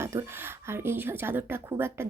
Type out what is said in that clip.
চাদর। আর এই চাদরটা খুব একটা।